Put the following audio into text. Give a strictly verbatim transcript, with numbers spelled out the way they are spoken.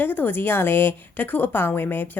တက္ကသိုလ်ကြီးကလည်းတခုအပါဝင်ပဲဖြစ်